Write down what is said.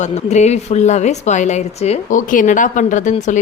வந்தோம். கிரேவி ஃபுல்லாவே ஸ்பாயில் ஆயிருச்சு. ஓகே, என்னடா பண்றதுன்னு சொல்லி.